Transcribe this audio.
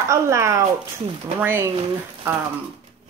Allowed to bring